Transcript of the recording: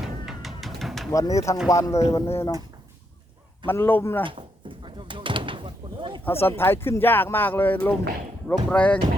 วันนี้ทั้งวันเลยวันนี้เนาะ มันลมนะ เอาสันไทยขึ้นยากมากเลยลมแรง